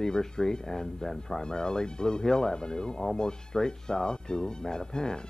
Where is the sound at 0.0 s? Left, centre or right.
Centre.